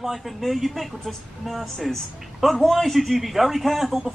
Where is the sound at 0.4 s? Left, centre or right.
Centre.